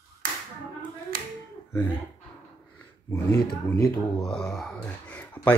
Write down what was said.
É. Bonito, bonito. A